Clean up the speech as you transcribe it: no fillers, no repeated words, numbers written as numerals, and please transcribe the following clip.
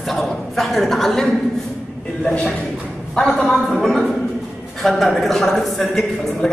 استعراض. فإحنا نتعلم الشكلين. أنا طبعا زي ما قلنا خدنا قبل كده حركة ال side kick، فلازم.